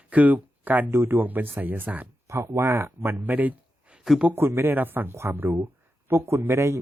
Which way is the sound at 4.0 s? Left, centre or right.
Centre.